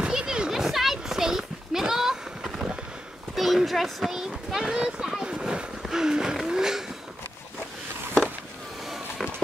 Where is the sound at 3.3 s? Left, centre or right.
Centre.